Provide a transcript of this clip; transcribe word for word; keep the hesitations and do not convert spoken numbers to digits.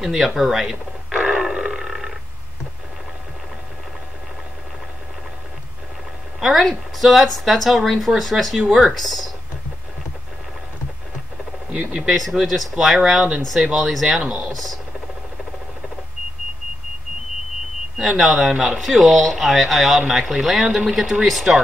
In the upper right. Alrighty, so that's that's how Rainforest Rescue works. You, you basically just fly around and save all these animals. And now that I'm out of fuel, I, I automatically land and we get to restart.